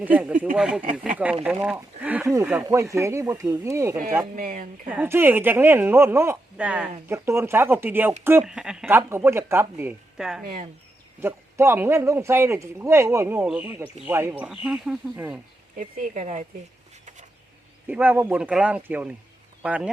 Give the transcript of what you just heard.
แท่งก็ถือว่าบ่ถือคือเก่าตัวเนาะผู้ซื้อก็ค่อยเสียนี่บ่ถือนี่กันครับ แม่นค่ะ ผู้ซื้อก็จากเน้นโนดเนาะ จ้า จากตวนสาก็ทีเดียวกึบกลับก็บ่จะกลับดิ จ้า แม่น จะต้อมเงินลงใส่เลยสิรวยโอ้ยโง่รถมันก็สิไหวบ่ FC ก็ได้ติ คิดว่าบ่บนกระล่างเที่ยวนี่ปาน